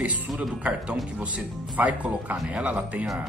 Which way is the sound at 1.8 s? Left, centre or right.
Right.